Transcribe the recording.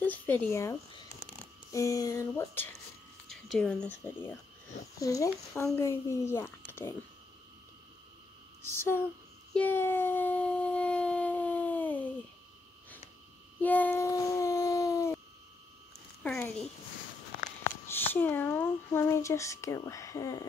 This video and what to do in this video. So today I'm going to be reacting. So, yay! Yay! Alrighty. So, let me just go ahead.